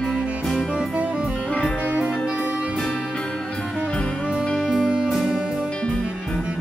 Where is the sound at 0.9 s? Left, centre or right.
Right.